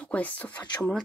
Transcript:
Questo facciamo la.